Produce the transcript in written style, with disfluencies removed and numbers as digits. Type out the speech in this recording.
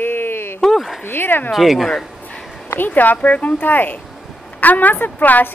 Respira, meu Diga. Amor. Então, a pergunta é: a massa plástica